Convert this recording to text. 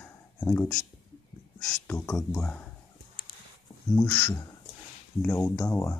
Она говорит, что как бы мыши для удава.